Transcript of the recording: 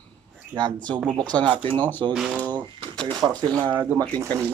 Yan, so bubuksan natin, no. So ito yung parcel na dumating kanina.